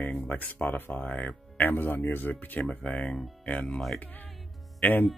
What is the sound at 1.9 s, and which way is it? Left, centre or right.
Speech, left.